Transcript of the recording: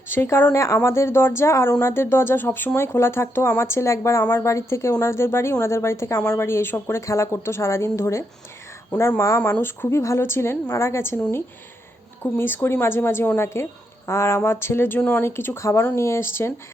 সেই কারণে আমাদের দরজা আর ওনাদের দরজা সবসময় খোলা থাকতো। আমার ছেলে একবার আমার বাড়ি থেকে ওনাদের বাড়ি, ওনাদের বাড়ি থেকে আমার বাড়ি, এইসব করে খেলা করতো সারাদিন ধরে। ওনার মা মানুষ খুবই ভালো ছিলেন, মারা গেছেন উনি। খুব মিস করি মাঝে মাঝে ওনাকে। আর আমার ছেলের জন্য অনেক কিছু খাবারও নিয়ে এসছেন।